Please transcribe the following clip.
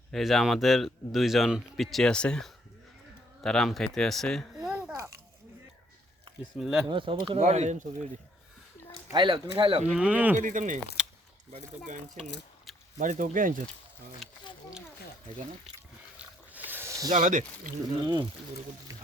এই যে আমাদের দুইজন পিচ্চি আছে, তারা আম খাইতে আছে। বিসমিল্লাহ। খাইলাও, তুমি খাইলাও। বাড়ি তোকে আনছে। জ্বালা দে।